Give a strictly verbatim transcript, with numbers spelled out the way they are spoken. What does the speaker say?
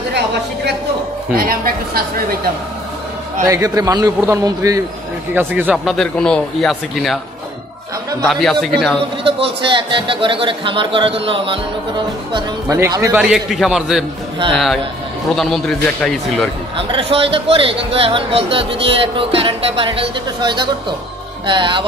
আবাসিক রাখতো তাহলে আমরা একটু সাশ্রয় পেতাম। এক্ষেত্রে মাননীয় প্রধানমন্ত্রীর কাছে কিছু আপনাদের কোনো ই আছে কিনা, দাবি আছে কিনা? প্রধানমন্ত্রী তো বলছে একটা একটা ঘরে ঘরে খামার করার জন্য মাননীয় প্রধানমন্ত্রী, মানে একটি বাড়ি একটি খামার, যে প্রধানমন্ত্রীর যে একটা ই ছিল আর কি, আমরা সহায়তা করে, কিন্তু এখন বলতে যদি একটু কারেন্টটা পানিটা যদি একটু সহায়তা করতো। আবার।